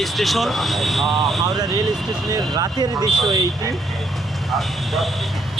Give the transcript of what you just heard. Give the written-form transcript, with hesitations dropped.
Station, Howrah rail স্টেশনের রাতের দৃশ্য এইটি।